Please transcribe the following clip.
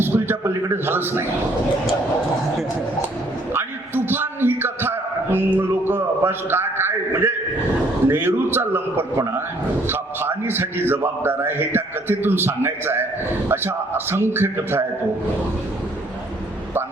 हायस्कूलच्या पलीकडे झालंच नाही. आणि तुफान ही कथा लोक बस काय काय म्हणजे नेहरूचा लंपटपणा हा फानीसाठी जबाबदार आहे हे त्या कथेतून सांगायचं आहे. अशा असंख्य कथा आहे तो.